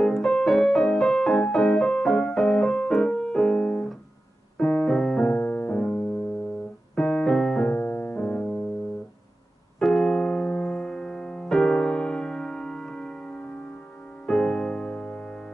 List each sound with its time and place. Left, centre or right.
0.0 s music: centre
4.6 s keyboard: centre
5.2 s music: left
7.0 s keyboard: centre
7.8 s music: left
9.8 s music: centre